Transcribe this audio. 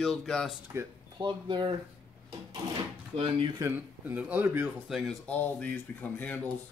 Gasket plug there. Then you can, and the other beautiful thing is all these become handles.